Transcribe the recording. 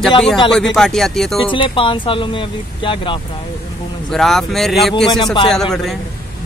जब भी कोई भी पार्टी आती है तो पिछले 5 सालों में अभी क्या ग्राफ रहा है ग्राफ में रेप केसेस सबसे ज्यादा बढ़ रहे हैं।